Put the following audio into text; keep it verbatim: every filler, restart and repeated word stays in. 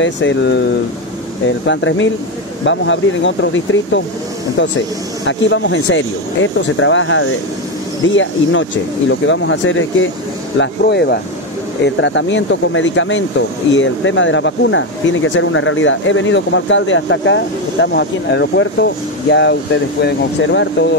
Es el, el plan tres mil, vamos a abrir en otros distritos. Entonces, aquí vamos en serio, esto se trabaja de día y noche, y lo que vamos a hacer es que las pruebas, el tratamiento con medicamentos y el tema de la vacuna tiene que ser una realidad. He venido como alcalde hasta acá, estamos aquí en el aeropuerto, ya ustedes pueden observar todo.